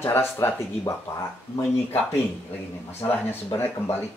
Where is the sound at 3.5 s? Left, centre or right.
Left.